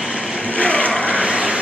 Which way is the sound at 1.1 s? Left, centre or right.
Right.